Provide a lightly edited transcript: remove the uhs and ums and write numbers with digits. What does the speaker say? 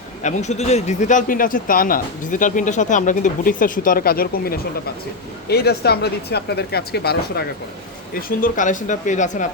এবং শুধু যে ডিজিটাল প্রিন্ট আছে তা না, ডিজিটাল প্রিন্টের সাথে আমরা কিন্তু বুটিক্সের সুতার কাজের কম্বিনেশনটা পাচ্ছি। এই ড্রেসটা আমরা দিচ্ছি আপনাদেরকে আজকে 1200 টাকা করে। এই সুন্দর কালেকশনটা পেয়ে যাচ্ছেন।